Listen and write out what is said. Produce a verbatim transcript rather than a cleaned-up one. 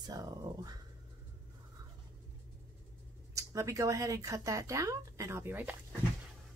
So let me go ahead and cut that down and I'll be right back.